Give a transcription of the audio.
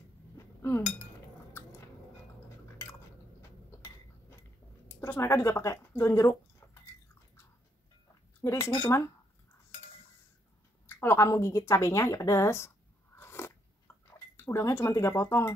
Terus mereka juga pakai daun jeruk. Jadi isinya cuman kalau kamu gigit cabenya ya pedas. Udangnya cuma 3 potong.